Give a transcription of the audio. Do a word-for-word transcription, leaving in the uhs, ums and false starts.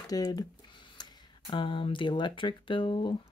Did. Um, the electric bill.